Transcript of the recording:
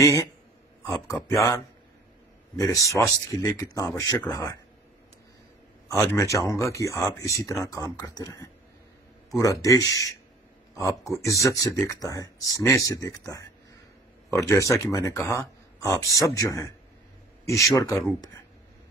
आपका प्यार मेरे स्वास्थ्य के लिए कितना आवश्यक रहा है। आज मैं चाहूंगा कि आप इसी तरह काम करते रहें। पूरा देश आपको इज्जत से देखता है, स्नेह से देखता है और जैसा कि मैंने कहा, आप सब जो हैं ईश्वर का रूप है।